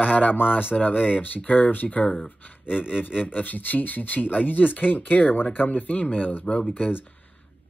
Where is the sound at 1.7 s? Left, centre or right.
Left.